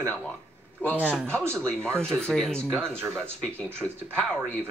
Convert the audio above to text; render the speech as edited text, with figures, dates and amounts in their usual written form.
That long. Well, supposedly marches against guns are about speaking truth to power, even.